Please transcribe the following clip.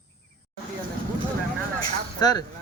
Sir.